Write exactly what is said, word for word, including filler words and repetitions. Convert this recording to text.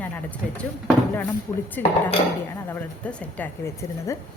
ഞാൻ അടച്ച് വെച്ചു. നല്ലോണം പുളിച്ച് കിട്ടാൻ വേണ്ടിയാണ് അതവിടെ എടുത്ത് സെറ്റാക്കി വെച്ചിരുന്നത്.